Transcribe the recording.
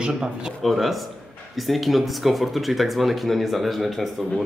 Bawić. Oraz istnieje kino dyskomfortu, czyli tak zwane kino niezależne, często.